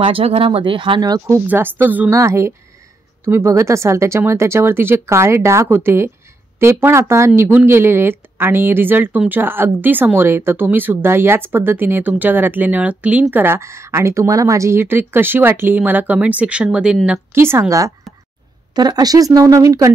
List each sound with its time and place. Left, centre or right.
1.5 s speech: right
2.0 s speech: right
13.6 s speech: right; by 17.2 s centre
17.3 s speech: right
18.8 s speech: right